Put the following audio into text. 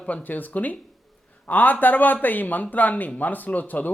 చేసుకుని ఆ తర్వాత ఈ మంత్రాన్ని మనసులో చదువు.